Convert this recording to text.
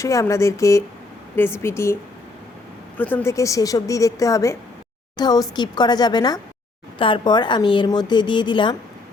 আপনাদেরকে রেসিপিটি প্রথম থেকে শেষ অবধি দেখতে হবে, কোথাও স্কিপ করা যাবে না। তারপর আমি এর মধ্যে দিয়ে দিলাম।